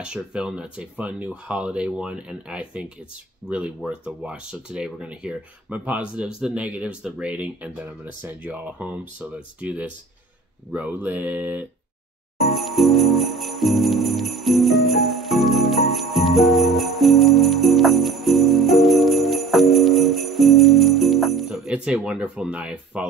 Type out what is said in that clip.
Film that's a fun new holiday one, and I think it's really worth the watch. So today we're going to hear my positives, the negatives, the rating, and then I'm going to send you all home. So let's do this. Roll it. So It's a Wonderful Knife.